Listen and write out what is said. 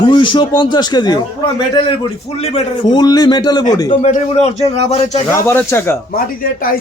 250 KG. পুরো মেটালের body, fully মেটালের। ফুললি মেটালের বডি। একদম metal body, original রাবারের চাকা। রাবারের চাকা। মাটিতে।